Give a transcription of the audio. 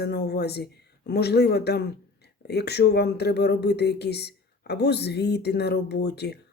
На увазі, можливо, там, якщо вам треба робити якісь або звіти на роботі,